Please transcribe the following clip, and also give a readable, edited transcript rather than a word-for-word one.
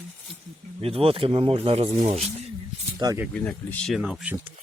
Відводками можна розмножити. Так як він як ліщина, в общем.